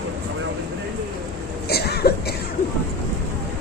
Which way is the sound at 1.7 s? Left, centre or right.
Left.